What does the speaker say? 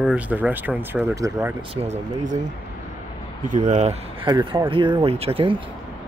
The restaurant's rather to the right, and it smells amazing. You can have your card here while you check in.